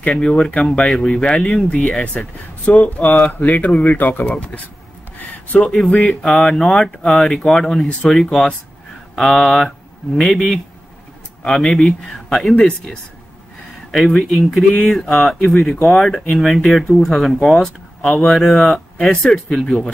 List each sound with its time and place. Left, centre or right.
0.1 s speech: centre
1.8 s speech: left
5.8 s speech: centre
14.1 s speech: centre